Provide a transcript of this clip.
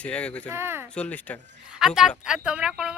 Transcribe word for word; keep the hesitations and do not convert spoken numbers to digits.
এক এক হ্যাঁ। চল্লিশ টাকা। আর তা- আর তোমরা কোনো।